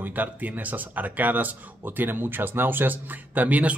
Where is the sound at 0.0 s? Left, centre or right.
Right.